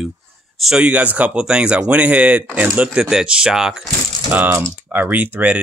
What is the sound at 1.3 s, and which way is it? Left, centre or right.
Speech, centre.